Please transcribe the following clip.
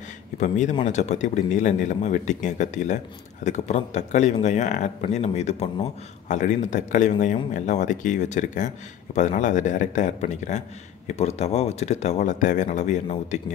இப்போ மீதமான சப்பாத்தி இப்படி நீள நீளமாக வெட்டிக்கங்க கத்தியில். அதுக்கப்புறம் தக்காளி வெங்காயம் ஆட் பண்ணி நம்ம இது பண்ணோம். ஆல்ரெடி நான் தக்காளி வெங்காயம் எல்லாம் வதக்கி வச்சுருக்கேன். இப்போ அதனால் அதை டேரெக்டாக ஆட் பண்ணிக்கிறேன். இப்போ ஒரு தவா வச்சுட்டு தவாவில் தேவையான அளவு எண்ணெய் ஊற்றிக்கிங்க.